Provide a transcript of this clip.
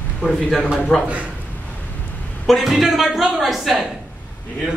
What have you done to my brother? What have you done to my brother, I said? You hear